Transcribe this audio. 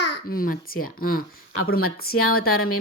మత్స్య. అప్పుడు మత్స్యావతారం.